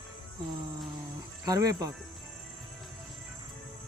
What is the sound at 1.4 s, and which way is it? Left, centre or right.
Speech, right.